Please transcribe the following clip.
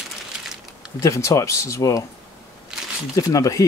The different types as well. So different number here.